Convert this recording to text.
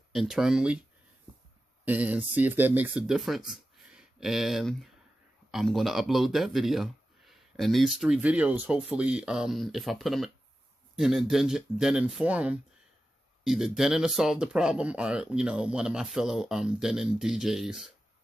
internally and see if that makes a difference. And I'm going to upload that video. And these three videos, hopefully, if I put them in a Denon forum, either Denon will solve the problem or, you know, one of my fellow Denon DJs.